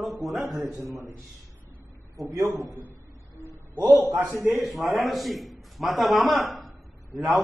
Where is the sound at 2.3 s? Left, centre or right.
Right.